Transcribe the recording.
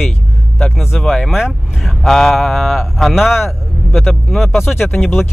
Так называемая. Она, это, ну, по сути, это не блокировка.